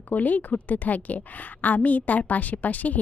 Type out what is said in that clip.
কোলেই ঘুরতে থাকে। আমি তার পাশে পাশে।